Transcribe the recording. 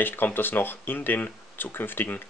Vielleicht kommt das noch in den zukünftigen